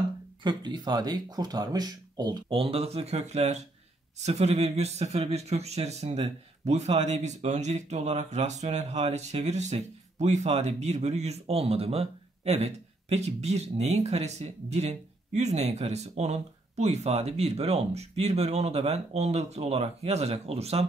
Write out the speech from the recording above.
Köklü ifadeyi kurtarmış olduk. Ondalıklı kökler 0,01 kök içerisinde bu ifadeyi biz öncelikli olarak rasyonel hale çevirirsek bu ifade 1 bölü 100 olmadı mı? Evet. Peki 1 neyin karesi? 1'in. 100 neyin karesi? 10'un. Bu ifade 1 bölü 10'muş. 1 bölü 10'u da ben ondalıklı olarak yazacak olursam.